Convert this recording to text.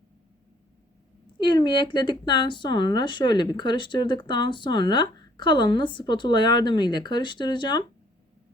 İrmiği ekledikten sonra şöyle bir karıştırdıktan sonra kalanını spatula yardımı ile karıştıracağım.